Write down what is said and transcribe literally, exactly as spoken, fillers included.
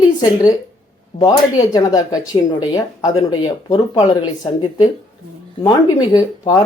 சென்று பாரதிய ஜனதா கட்சியினுடைய அதனுடைய பொறுப்பாளர்களை சந்தித்து மாண்புமிகு.